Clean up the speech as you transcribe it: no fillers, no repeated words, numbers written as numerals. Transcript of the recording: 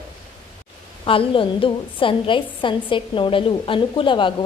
ಅಲ್ಲೊಂದು Sunrise sunset ನೋಡಲು ಅನುಕೂಲವಾಗುವ.